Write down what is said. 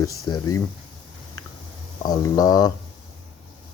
Göstereyim. Allah.